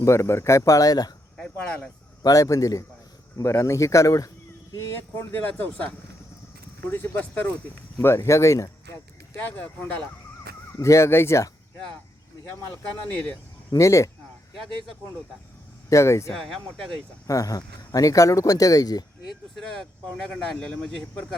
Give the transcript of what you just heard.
बरं बरं काय पाळायला? काही पळाला. पाळाय पण दिले. बरं, आणि ही कालवड? ही एक खोंड दिला चौसा, थोडीशी बस्तर होती. बरं, ह्या गाईना? त्या खोंडाला. ह्या गाईच्या? ह्या मालकानं नेले. नेले? हा, ह्या गाईचा खोंड होता. त्या गाईचा? ह्या मोठ्या गाईचा. हां हां आणि कालवड कोणत्या गाईची? हे दुसऱ्या पाहुण्याकडं आणलेलं, म्हणजे हिप्पर.